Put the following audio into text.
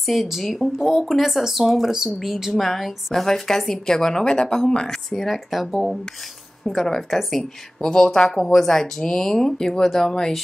Excedi um pouco nessa sombra, subi demais. Mas vai ficar assim, porque agora não vai dar pra arrumar. Será que tá bom? Agora vai ficar assim. Vou voltar com o rosadinho e vou dar umas